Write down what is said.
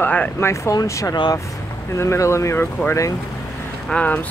My phone shut off in the middle of me recording.